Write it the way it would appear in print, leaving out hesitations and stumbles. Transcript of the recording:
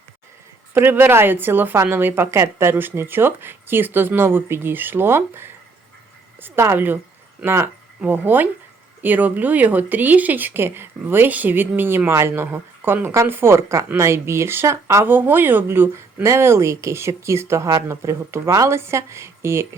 Прибираю целофановий пакет та рушничок, тісто знову підійшло, ставлю на вогонь і роблю його трішечки вище від мінімального. Конфорка найбільша, а вогонь роблю невеликий, щоб тісто гарно приготувалося і